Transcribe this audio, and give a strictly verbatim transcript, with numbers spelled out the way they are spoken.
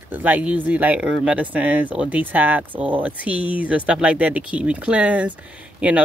Like usually like herb medicines or detox or teas or stuff like that to keep me cleansed, you know.